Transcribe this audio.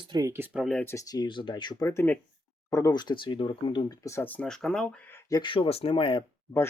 Які справляються з цією задачею. Перед тим, як продовжити це відео, рекомендую підписатися на наш канал. Якщо у вас немає бажання